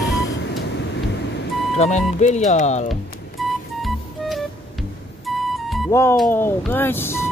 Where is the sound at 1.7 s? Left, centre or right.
Left.